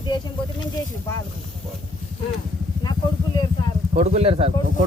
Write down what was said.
దేశం పోతే మేము చేసిన బాగా. నా కొడుకు లేరు సార్. కొడుకులు లేరు సార్.